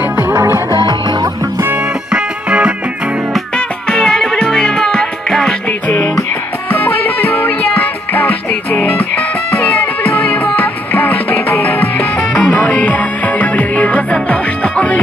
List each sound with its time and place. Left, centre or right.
0.0 s music: right
0.7 s music: right
2.1 s music: centre
3.5 s music: centre
5.7 s music: left
12.2 s music: centre